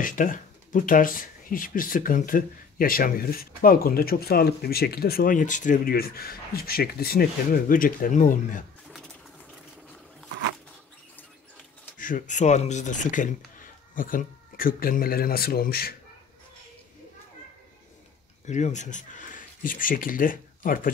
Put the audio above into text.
İşte bu tarz hiçbir sıkıntı yaşamıyoruz. Balkonda çok sağlıklı bir şekilde soğan yetiştirebiliyoruz. Hiçbir şekilde sineklenme ve böceklenme olmuyor. Şu soğanımızı da sökelim. Bakın köklenmeleri nasıl olmuş. Görüyor musunuz? Hiçbir şekilde arpa.